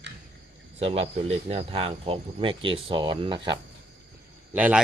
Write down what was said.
สำหรับตัวเลขแนวทางของคุณแม่เกสรนะครับ หลายๆ